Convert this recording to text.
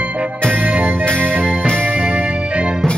(no speech)